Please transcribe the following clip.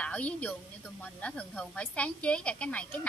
Ở dưới giường như tụi mình nó thường thường phải sáng chế ra cái này cái nọ.